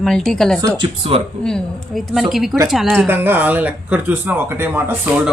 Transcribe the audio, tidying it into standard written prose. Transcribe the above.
Multi colour. So chips work. With మనకి ఇవి కూడా చాలా ఖచ్చితంగా ఆన్లైన్ ఎక్కడ చూసినా ఒకటే మాట, సోల్డ్.